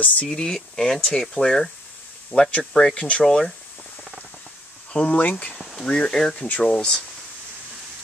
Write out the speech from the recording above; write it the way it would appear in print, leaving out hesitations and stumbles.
A CD and tape player, electric brake controller, HomeLink rear air controls.